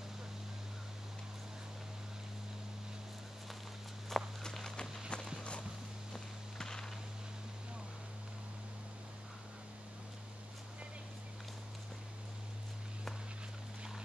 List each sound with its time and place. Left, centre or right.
4.1 s walk: centre
5.1 s walk: left
6.1 s walk: centre